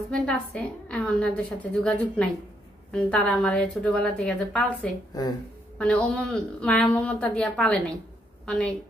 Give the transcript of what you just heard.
Husband আছে, এখন ওনাদের সাথে যোগাযোগ নাই। মানে তারা আমার ছোটবেলা থেকে যে পালছে, মানে অমন মায়া মমতা দিয়া পালে নাই, অনেক।